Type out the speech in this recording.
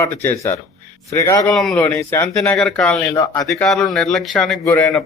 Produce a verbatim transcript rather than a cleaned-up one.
చేశారు. శ్రీకాకుళంలోని శాంతినగర్ కాలనీలో అధికారుల నిర్లక్ష్యానికి గురైన.